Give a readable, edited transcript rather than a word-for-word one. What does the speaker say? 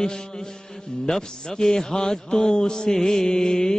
नफ्स के हाथों से।